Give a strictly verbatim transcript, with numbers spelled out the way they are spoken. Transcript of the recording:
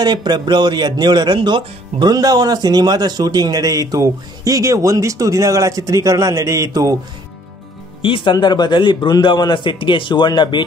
February ಹದಿನೇಳರಂದು ಬೃಂದಾವನ ಸಿನಿಮಾದ shooting ನಡೆಯಿತು. ಹೀಗೆ ಒಂದಿಷ್ಟು ದಿನಗಳ ಚಿತ್ರೀಕರಣ ನಡೆಯಿತು. ಈ ಸಂದರ್ಭದಲ್ಲಿ ಬೃಂದಾವನ ಸೆಟ್ಗೆ ಶಿವಣ್ಣ ಭೇಟಿ.